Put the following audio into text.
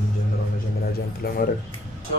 ጀምረው መጀመሪያ jump ለማድረግ።